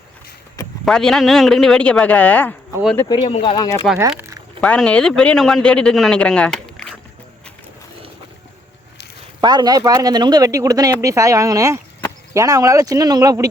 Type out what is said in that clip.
பார்த்தீங்கன்னா இன்னும் அங்கிட்டு வேடிக்கை பார்க்குறாங்க. அவங்க வந்து பெரிய முங்கா தான் கேட்பாங்க. பாருங்க, எது பெரிய நுங்கான்னு தேடிட்டு இருக்குன்னு நினைக்கிறேங்க. பாருங்க பாருங்க, இந்த நுங்கை வெட்டி கொடுத்தனா எப்படி சாய் வாங்கணும். ஏன்னா அவங்களால சின்ன நுங்கெல்லாம் பிடிக்க.